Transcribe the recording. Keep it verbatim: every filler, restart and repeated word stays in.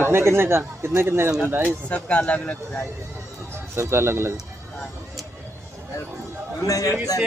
कितने कितने का कितने कितने का मिल रहा है? सबका अलग अलग प्राइस है। अच्छा, सबका अलग अलग।